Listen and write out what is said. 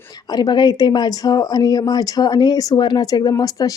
आणि बघा, इथे माझं आणि सुवर्णाचं एकदम मस्त.